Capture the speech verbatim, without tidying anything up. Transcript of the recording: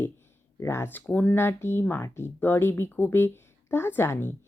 রাজকন্যাটি মাটির দরে বিকোবে তা জানি।